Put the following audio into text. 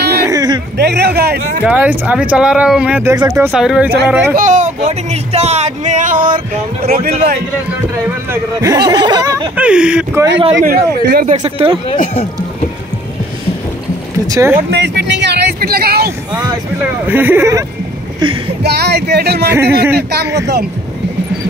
देख रहे हो गाइस? गाइस अभी चला रहा हूँ मैं, देख सकते हो साहिर भाई चला रहा है। देखो बोटिंग स्टार्ट में और रबिल भाई ड्राइवर लग रहा है। कोई बात नहीं, इधर देख सकते हो पीछे। बोट में स्पीड नहीं आ रहा, स्पीड लगाओ। हाँ स्पीड लगाओ। गाइस पेडल मारते मारते काम खत्म।